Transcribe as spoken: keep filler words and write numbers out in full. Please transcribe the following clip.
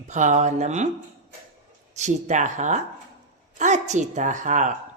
ಭಾನಂ ಚಿತಃ ಅಚಿತಃ.